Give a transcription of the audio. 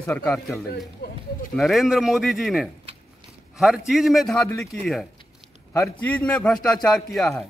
सरकार चल रही है। नरेंद्र मोदी जी ने हर चीज़ में धांधली की है, हर चीज़ में भ्रष्टाचार किया है।